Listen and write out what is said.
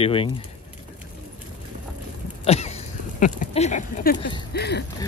Doing?